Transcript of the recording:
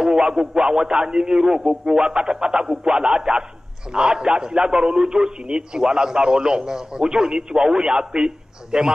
Wa gbogbo àwọn tá a ní nírò, gbogbo wa pátápátá, gbogbo àlà á dá sí, á dá sí lágbára olójú òsì ní tiwa lágbára Ọlọ́run, ojú òní tiwa, owó yẹn á pé tẹ máa.